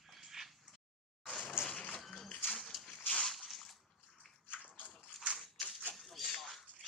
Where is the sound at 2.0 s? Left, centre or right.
Centre.